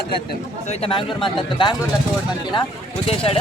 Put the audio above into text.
So ಇತ್ತ ಮ್ಯಾಂಗ್ಳೂರ್ ಮಾತ್ರ, ಬ್ಯಾಂಗ್ಳೂರ್ಲ ತೋಡ್ ಪನ್ಪಿನ ಉದ್ದೇಶ.